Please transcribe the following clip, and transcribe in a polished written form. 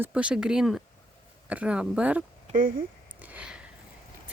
Пише Green Rubber. Угу.